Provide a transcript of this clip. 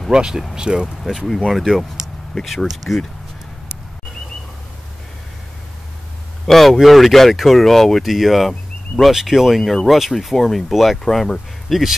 Rusted. So that's what we want to do. Make sure it's good. Oh, we already got it coated all with the rust killing or rust reforming black primer. You can see.